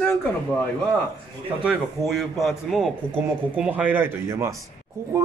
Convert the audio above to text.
なんかの場合は、例えばこういうパーツもここもここもハイライト入れます。ここ。